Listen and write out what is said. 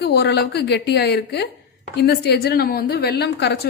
ஓரளவுக்கு கெட்டியாக இருக்கு. இந்த ஸ்டேஜில் நம்ம வந்து வெல்லம் கரைச்சி